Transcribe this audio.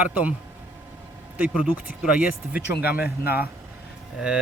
Czwartą tej produkcji, która jest, wyciągamy na